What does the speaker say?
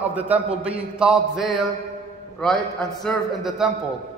Of the temple, being taught there, right, and served in the temple.